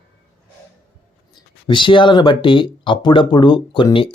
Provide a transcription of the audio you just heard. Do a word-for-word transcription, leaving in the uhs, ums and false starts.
విషయాలను బట్టి అప్పుడప్పుడు కొన్ని.